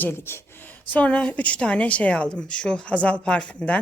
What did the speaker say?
Sonra 3 tane şey aldım. Şu Hazal parfümden.